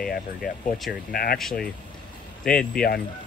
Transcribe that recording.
Ever get butchered. And actually, they'd be on.